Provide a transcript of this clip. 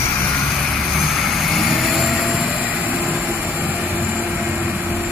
(no speech)